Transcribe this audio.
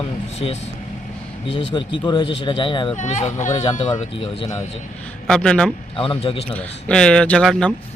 শেষ। বিশেষ করে কী করে হয়েছে সেটা জানি না, এবার পুলিশ তদন্ত করে জানতে পারবে কী হয়েছে না হয়েছে। আপনার নাম? আমার নাম জয়কৃষ্ণ দাস। জায়গার নাম?